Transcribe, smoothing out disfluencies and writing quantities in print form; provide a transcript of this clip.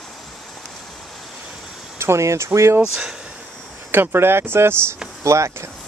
20-inch wheels, comfort access, black.